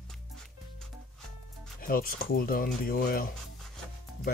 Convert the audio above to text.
Helps cool down the oil.